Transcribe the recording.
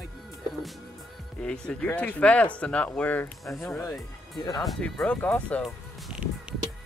Yeah, he said, you're too fast to not wear a helmet. Right. Yeah. And I'm too broke also.